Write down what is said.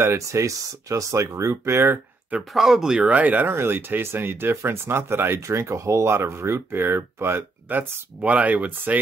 That it tastes just like root beer. They're probably right. I don't really taste any difference. Not that I drink a whole lot of root beer, but that's what I would say.